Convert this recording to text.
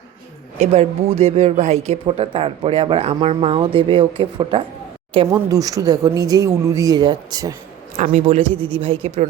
এবার বু দেবে ওর ভাইকে ফোঁটা, তারপরে আবার আমার মাও দেবে ওকে ফোঁটা। কেমন দুষ্টু দেখো, নিজেই উলু দিয়ে যাচ্ছে। আমি বলেছি দিদি ভাইকে প্রণাম।